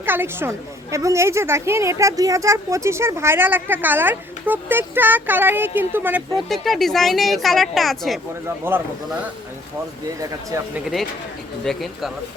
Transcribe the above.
Collection. এবং এই যে দেখেন, এটা 2025-এর ভাইরাল একটা কালার। প্রত্যেকটা কালারে কিন্তু, মানে প্রত্যেকটা ডিজাইনে এই কালারটা আছে। পরে যা বলার মতো না, আমি ফলস দিয়ে দেখাচ্ছি আপনাকে, রেট একটু দেখেন কালার।